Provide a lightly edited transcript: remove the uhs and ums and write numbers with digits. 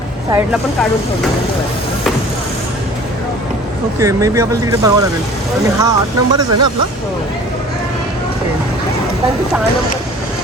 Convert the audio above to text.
साईडला पण काढून ठेवलं. Okay, may be आपल्याला तिकडे बघावं लागेल. आणि हा 8 नंबरच आहे ना आपला? हो, कारण की 6 नंबर.